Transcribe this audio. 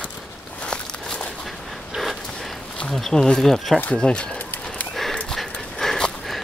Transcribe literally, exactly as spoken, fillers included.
I suppose they do have tractors, eh?